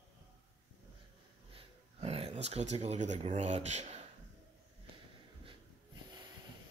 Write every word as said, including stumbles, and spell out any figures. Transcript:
All right, let's go take a look at the garage.